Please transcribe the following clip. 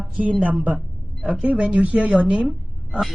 Lucky number. Okay, when you hear your name.